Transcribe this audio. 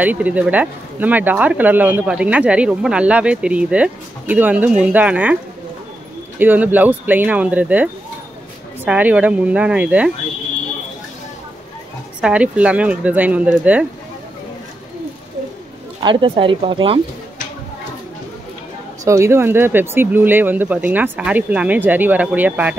ஜரி தெரியுதை விட இந்த மாதிரி டார்க் கலரில் வந்து பார்த்தீங்கன்னா ஜரி ரொம்ப நல்லாவே தெரியுது. இது வந்து முந்தானை, இது வந்து ப்ளவுஸ் பிளெயினாக வந்துடுது. சாரியோட முந்தானை இது. சாரி ஃபுல்லாமே உங்களுக்கு டிசைன் வந்துடுது. அடுத்த சாரி பார்க்கலாம். ஸோ இது வந்து பெப்சி ப்ளூலே வந்து பார்த்தீங்கன்னா சாரி ஃபுல்லாமே ஜரி வரக்கூடிய பேட்டர்ன்.